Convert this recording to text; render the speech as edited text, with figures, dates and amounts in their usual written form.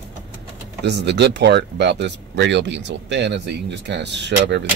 This is the good part about this radial being so thin, is that you can just kind of shove everything.